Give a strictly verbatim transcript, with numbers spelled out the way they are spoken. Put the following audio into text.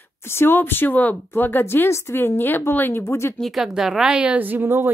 Всеобщего благоденствия не было и не будет никогда. Рая земного.